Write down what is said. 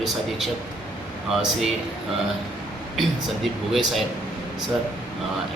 Police अधीक्षक श्री संदीप घुगे साहेब sir.